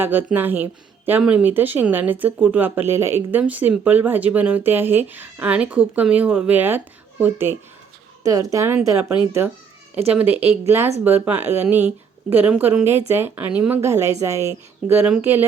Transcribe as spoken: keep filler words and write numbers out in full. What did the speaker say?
लागत नाही, त्यामुळे मी तर शेंगदाण्याचं कूट वापरलेलं आहे. एकदम सिंपल भाजी बनवते आहे आणि खूप कमी हो वेळात होते. तर त्यानंतर आपण इथं याच्यामध्ये एक ग्लासभर पाणी गरम करून घ्यायचं आहे आणि मग घालायचं आहे. गरम केलं.